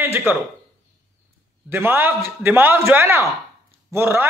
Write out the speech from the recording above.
करो। दिमाग जो है ना वो।